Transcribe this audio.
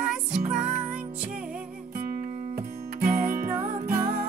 Ice crunches. There's no.